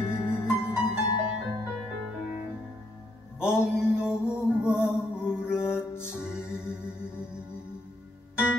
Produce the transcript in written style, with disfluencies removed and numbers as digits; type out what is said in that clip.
목 놓아 울었지.